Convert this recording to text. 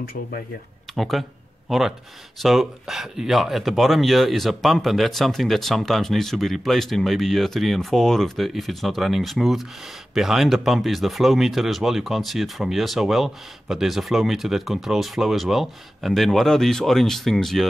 Controlled by here. Okay. All right. So, yeah, at the bottom here is a pump, and that's something that sometimes needs to be replaced in maybe year 3 and 4 if it's not running smooth. Behind the pump is the flowmeter as well. You can't see it from here so well, but there's a flowmeter that controls flow as well. And then what are these orange things here?